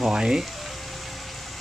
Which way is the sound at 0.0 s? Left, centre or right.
Centre.